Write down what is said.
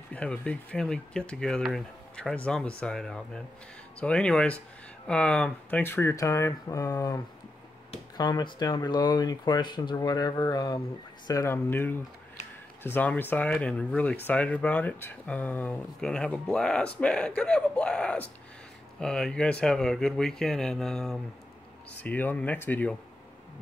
Have a big family get together and try Zombicide out, man. So anyways, thanks for your time. Comments down below, any questions or whatever. Like I said, I'm new to Zombicide and really excited about it. Gonna have a blast, man. Gonna have a blast. You guys have a good weekend, and see you on the next video.